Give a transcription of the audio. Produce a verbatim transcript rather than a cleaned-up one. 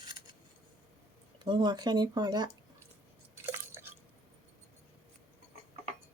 ผงนัวแค่นี้พอละ